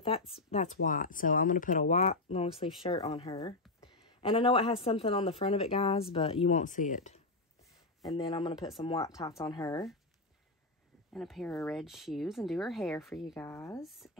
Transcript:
That's white, so I'm going to put a white long sleeve shirt on her. And I know it has something on the front of it, guys, but you won't see it. And then I'm going to put some white tights on her and a pair of red shoes and do her hair for you guys.